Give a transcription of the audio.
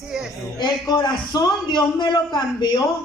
El corazón Dios me lo cambió.